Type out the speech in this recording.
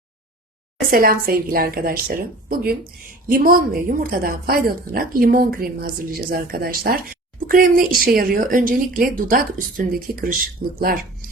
Selam sevgili arkadaşlarım. Bugün limon ve yumurtadan faydalanarak limon kremi hazırlayacağız arkadaşlar. Bu krem ne işe yarıyor? Öncelikle dudak üstündeki kırışıklıklar,